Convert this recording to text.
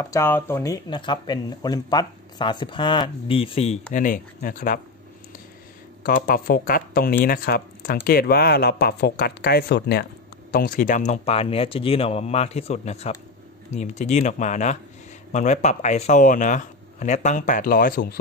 เจ้าตัวนี้นะครับเป็น Olympus 35 DC นั่นเองนะครับ ก็ปรับโฟกัสตรงนี้นะครับ สังเกตว่าเราปรับโฟกัสใกล้สุดเนี่ย ตรงสีดำตรงปลายเนื้อจะยื่นออกมามากที่สุดนะครับ นี่มันจะยื่นออกมานะ มันไว้ปรับ ISO นะ อันนี้ตั้ง 800 สูงสุด